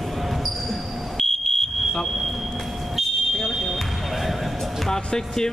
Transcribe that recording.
10，白色 team。